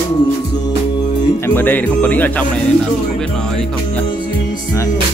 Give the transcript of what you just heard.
MD thì không có đĩa ở trong này nên là không biết nó ấy không nhá. Đấy.